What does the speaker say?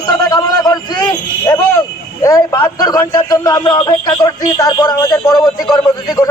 কামনা করছি এবং এই 72 ঘন্টার জন্য আমরা অপেক্ষা করছি, তারপর আমাদের পরবর্তী কর্মসূচি ঘোষণা।